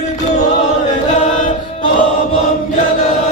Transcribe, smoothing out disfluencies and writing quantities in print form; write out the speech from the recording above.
Dua elə, babam gələr.